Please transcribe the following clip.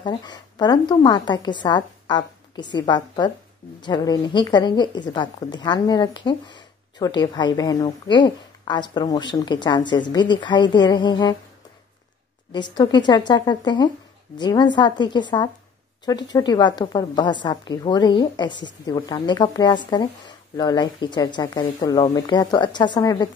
करें, परंतु माता के साथ आप किसी बात पर झगड़े नहीं करेंगे, इस बात को ध्यान में रखें। छोटे भाई बहनों के आज प्रमोशन के चांसेस भी दिखाई दे रहे हैं। रिश्तों की चर्चा करते हैं। जीवन साथी के साथ छोटी छोटी बातों पर बहस आपकी हो रही है, ऐसी स्थिति को टालने का प्रयास करें। लव लाइफ की चर्चा करें तो लव मेट के साथ तो अच्छा समय।